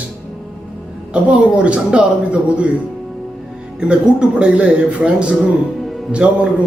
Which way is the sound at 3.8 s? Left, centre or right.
Centre.